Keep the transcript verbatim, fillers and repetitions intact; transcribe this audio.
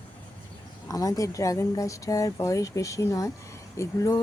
আমাদের ড্রাগন গাছটার বয়স বেশি নয়, এগুলো।